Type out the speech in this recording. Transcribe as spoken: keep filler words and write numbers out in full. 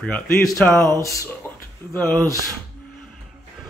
We got these towels, so those.